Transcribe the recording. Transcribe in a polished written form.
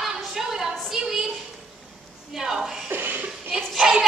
On the show without seaweed. No, it's payback.